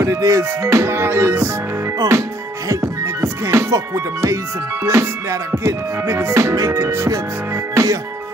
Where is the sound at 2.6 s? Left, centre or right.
Right.